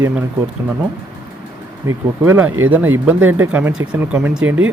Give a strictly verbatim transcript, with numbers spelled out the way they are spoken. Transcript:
చేయమని కోరుతున్నాను. మీకు ఒకవేళ ఏదైనా ఇబ్బంది అంటే కామెంట్ సెక్షన్లో కామెంట్ చేయండి.